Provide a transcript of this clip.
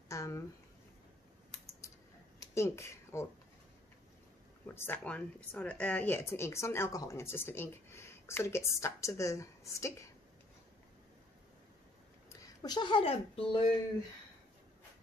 Ink, or what's that one? It's not a, yeah, it's an ink. It's not an alcohol ink, it's just an ink. It sort of gets stuck to the stick. Wish I had a blue.